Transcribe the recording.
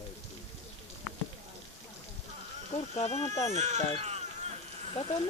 Kurkkaa vähän tänne päin. Kato.